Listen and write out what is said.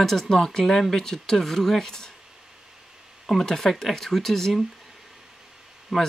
Het is nog een klein beetje te vroeg echt om het effect echt goed te zien. Maar